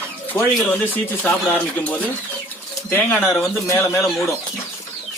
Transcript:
கோழிகள் வந்து சீச்சி சாப்பிட ஆரம்பிக்கும் போது தேங்காய் நாரை வந்து மேல மேல மூடும்.